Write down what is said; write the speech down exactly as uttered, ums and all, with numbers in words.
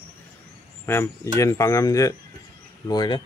ꯃꯌꯥꯝ ꯌꯦꯟ ꯄꯥꯛꯅꯝꯁꯦ ꯂꯣꯏꯔꯦ꯫